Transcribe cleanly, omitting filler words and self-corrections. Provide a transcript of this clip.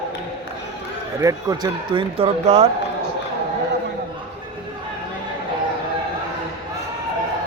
Red করছেন তুহিন তরফদার।